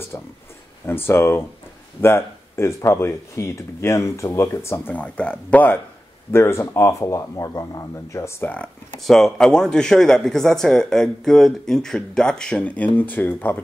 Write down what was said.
System. And so that is probably a key to begin to look at something like that. But there is an awful lot more going on than just that. So I wanted to show you that because that's a good introduction into Papa.